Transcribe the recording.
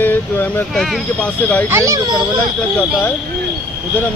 जो है हमें तहसील के पास से राइट हैंड जो करबला की तरफ जाता है, उधर हम।